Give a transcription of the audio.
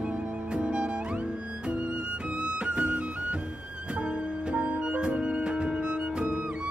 (no speech)